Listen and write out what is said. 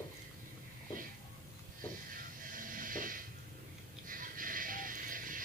(no speech)